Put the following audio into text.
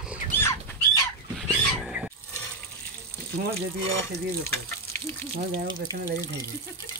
তোমার যেদিকে যাওয়া সেদিকে যেতে, তোমার জামাইবাবু পেছনে লেগে থাকবে।